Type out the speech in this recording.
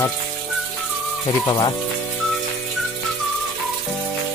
Pwede pa ba?